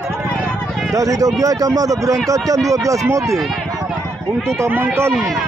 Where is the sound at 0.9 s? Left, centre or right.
Right.